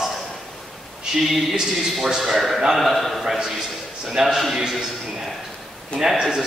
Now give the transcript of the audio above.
She used to use Foursquare, but not enough of her friends used it, so now she uses Connect. Connect is a